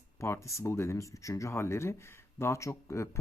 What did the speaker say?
Participle dediğimiz üçüncü halleri daha çok.